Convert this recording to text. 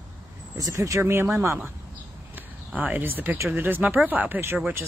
Is a picture of me and my mama. It is the picture that is my profile picture, which is